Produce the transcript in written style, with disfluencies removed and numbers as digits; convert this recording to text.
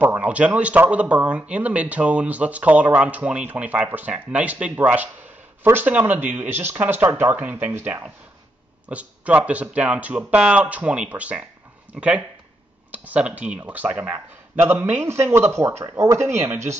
burn. I'll generally start with a burn in the midtones. Let's call it around 20, 25%. Nice big brush. First thing I'm going to do is just kind of start darkening things down. Let's drop this up down to about 20%. Okay? 17 it looks like I'm at. Now the main thing with a portrait, or with any image, is